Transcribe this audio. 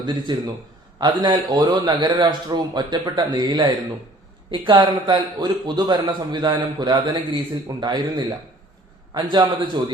വേർതിരിച്ചിരുന്നു. അതിനാൽ ഓരോ നഗരരാഷ്ട്രവും ഒറ്റപ്പെട്ട നിലയിലായിരുന്നു. ഇക്കാരണത്താൽ ഒരു പൊതുഭരണ സംവിധാനം പുരാതന ഗ്രീസിൽ ഉണ്ടായിരുന്നില്ല. അഞ്ചാമത്തെ ചോദ്യം.